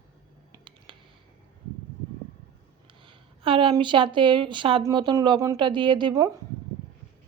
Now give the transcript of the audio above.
আর আমি সাথে স্বাদ মতন লবণটা দিয়ে দেব।